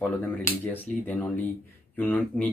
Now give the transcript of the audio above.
Follow them religiously, then only you need.